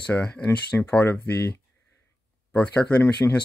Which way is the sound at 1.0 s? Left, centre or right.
Left.